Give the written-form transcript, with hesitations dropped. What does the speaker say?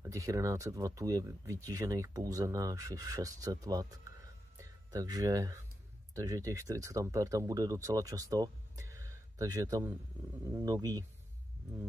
A těch 1100 W je vytížených pouze na 600 W. Takže těch 40 A tam bude docela často. Takže tam nový.